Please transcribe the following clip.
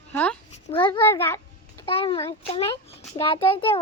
হ্যাঁ? ভোর ভোর গাছটার মাঝখানে গাছেতে।